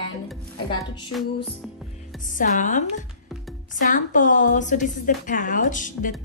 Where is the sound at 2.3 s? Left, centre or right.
Left.